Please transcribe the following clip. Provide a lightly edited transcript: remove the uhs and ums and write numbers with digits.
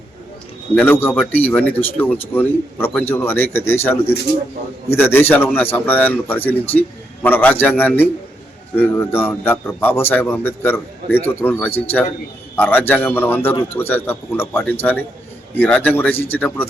నెలవు కాబట్టి ఇవన్నీ దృష్టిలో ఉంచుకొని ప్రపంచంలో అనేక దేశాలు తిరిగి వివిధ దేశాల్లో ఉన్న సంప్రదాయాలను పరిశీలించి మన రాజ్యాంగాన్ని డాక్టర్ బాబాసాహెబ్ అంబేద్కర్ నేతృత్వంలో రచించారు. ఆ రాజ్యాంగం మనం అందరూ తూచా తప్పకుండా పాటించాలి. ఈ రాజ్యాంగం రచించేటప్పుడు.